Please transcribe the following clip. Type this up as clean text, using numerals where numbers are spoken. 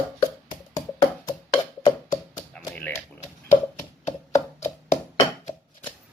ตำให้แหลกพุ่นล่ะ